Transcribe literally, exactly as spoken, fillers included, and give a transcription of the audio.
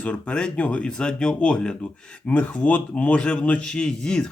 Переднього і заднього огляду. Мехвод може вночі їхати.